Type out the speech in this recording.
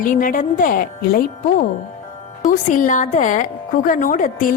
நடந்த இளைப்போ? தூசில்லாத குகனோடத்தில்.